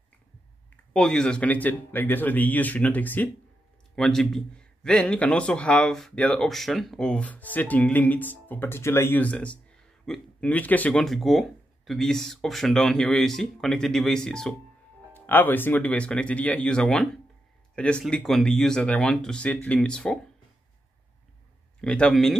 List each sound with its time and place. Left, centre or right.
0.9 s a man's voice: centre
21.8 s a man's voice: centre